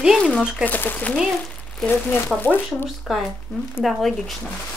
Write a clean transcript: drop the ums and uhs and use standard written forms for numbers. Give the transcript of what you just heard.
Немножко это потемнее и размер побольше, мужская. Да, логично.